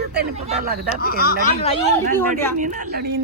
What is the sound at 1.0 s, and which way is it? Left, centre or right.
Speech, left.